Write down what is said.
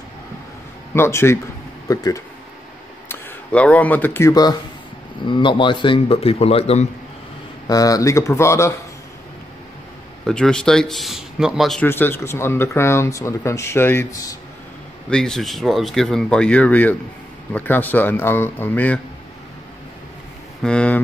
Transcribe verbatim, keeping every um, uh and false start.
Not cheap, but good. La Aroma de Cuba, not my thing, but people like them. Uh, Liga Privada, the Drew Estates, not much Drew Estates, got some undercrown, some undercrown shades. These, which is what I was given by Yuri at La Casa and Al Almir. Um,